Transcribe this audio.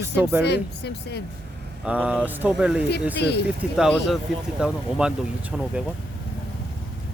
Strawberry? Same, same, same. 아, strawberry is 50. 50,000, 50,000, 5만 동 2,500원.